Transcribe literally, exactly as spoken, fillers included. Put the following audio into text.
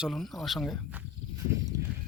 চলুন আমার সঙ্গে।